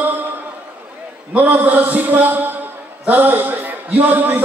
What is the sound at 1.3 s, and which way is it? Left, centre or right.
A man's voice, right.